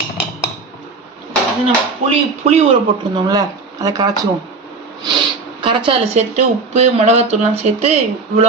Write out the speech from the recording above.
அது நம்ம புளி ஊற போட்டிருந்தோம்ல, அதை கரைச்சிருவோம். கரைச்சி அதில் சேர்த்துட்டு உப்பு மிளகாத்தூள்லாம் சேர்த்து இவ்வளோ.